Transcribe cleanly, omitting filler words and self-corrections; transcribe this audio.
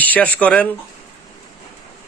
বিশ্বাস করেন।